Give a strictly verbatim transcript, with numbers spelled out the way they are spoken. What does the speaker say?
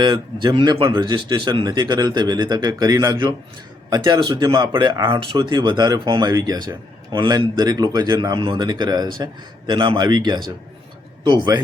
જેમને પણ રજિસ્ટ્રેશન નથી કરેલ તે વહેલી તકે કરી નાખજો. અત્યાર સુધીમાં આપણે આઠસોથી વધારે ફોર્મ આવી ગયા છે. ઓનલાઈન દરેક લોકોએ જે નામ નોંધણી કર્યા છે તે નામ આવી ગયા છે. તો વહેલી.